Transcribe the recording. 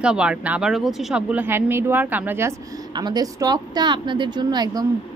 Work না, আবারও বলছি সবগুলো হ্যান্ডমেড ওয়ার্ক। আমরা জাস্ট আমাদের স্টকটা আপনাদের জন্য একদম।